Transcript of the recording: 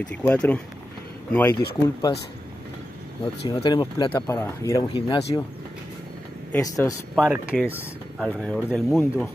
24, no hay disculpas. No, si no tenemos plata para ir a un gimnasio, estos parques alrededor del mundo.